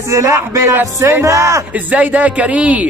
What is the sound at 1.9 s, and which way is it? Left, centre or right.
Speech, right.